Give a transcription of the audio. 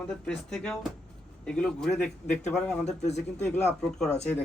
আমাদের পেজ থেকেও এগুলো ঘুরে দেখতে পারেন, আমাদের পেজে কিন্তু এগুলো আপলোড করা আছে।